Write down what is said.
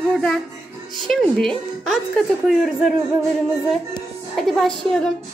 Burada. Şimdi alt kata koyuyoruz arabalarımızı. Hadi başlayalım.